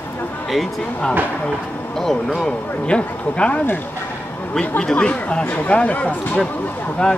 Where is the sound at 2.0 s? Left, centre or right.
Centre.